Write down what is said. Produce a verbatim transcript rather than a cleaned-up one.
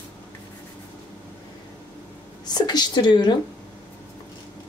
Sıkıştırıyorum.